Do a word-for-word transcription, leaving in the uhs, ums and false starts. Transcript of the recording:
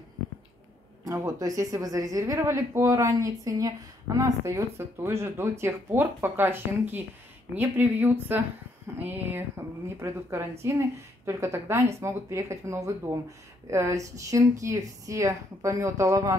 Вот, то есть, если вы зарезервировали по ранней цене, она остается той же до тех пор, пока щенки не привьются и не пройдут карантины. Только тогда они смогут переехать в новый дом. Щенки все помета лаванды.